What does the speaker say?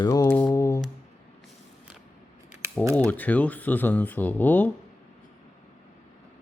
오, 제우스 선수.